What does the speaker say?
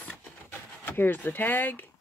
Here's the tag.